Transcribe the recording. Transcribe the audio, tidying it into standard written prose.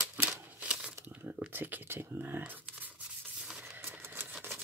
A little ticket in there.